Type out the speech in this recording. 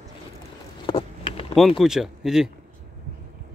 Вон куча, иди.